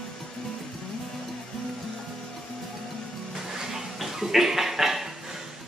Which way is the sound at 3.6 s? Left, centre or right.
Centre.